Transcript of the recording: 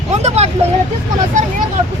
ముందు బాటిల్ ఇక్కడ తీసుకొని వస్తారు, నేరుగా.